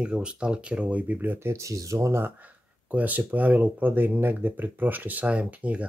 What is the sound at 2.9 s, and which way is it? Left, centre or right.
Speech, right.